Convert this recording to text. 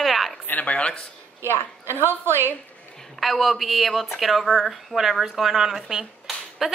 Antibiotics. Yeah, and hopefully I will be able to get over whatever's going on with me. But